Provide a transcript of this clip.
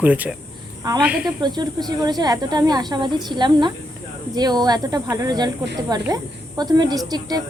করেছে? আমাকে তো প্রচুর খুশি করেছে। এতটা আমি আশাবাদী ছিলাম না যে ও এতটা ভালো রেজাল্ট করতে পারবে। প্রথমে ডিস্ট্রিক্টে।